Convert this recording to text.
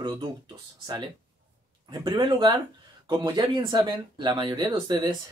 productos, ¿sale? En primer lugar, como ya bien saben la mayoría de ustedes,